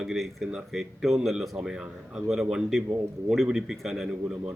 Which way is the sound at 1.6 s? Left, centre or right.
Centre.